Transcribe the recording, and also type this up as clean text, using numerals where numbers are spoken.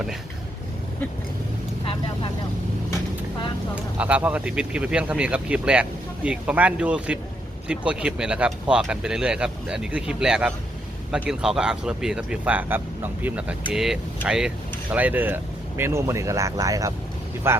เนี่ย ถามแล้วถามแล้ว พระราม2แล้ว เอาครับพ่อกติปิดคลิปไปเพียงเท่านี้ครับคลิปแรกอีกประมาณอยู่10กว่าคลิปเนี่ยแหละครับพอกันไปเรื่อยๆครับอันนี้คือคลิปแรกครับ มากินเขาวก็อาบสุรปีครับพี่ฟ้าครับน้องพิมพ์แล้วก็เก๋ไก่สไลเดอร์ เมนูมันนี่ก็หลากหลายครับพี่ฟ้า